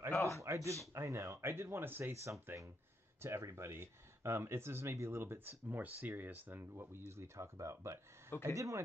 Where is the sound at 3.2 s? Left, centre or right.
Right.